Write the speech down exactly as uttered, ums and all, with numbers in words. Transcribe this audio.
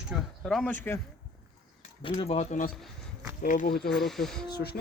Рамочки. Дуже багато у нас, слава Богу, цього року сушни.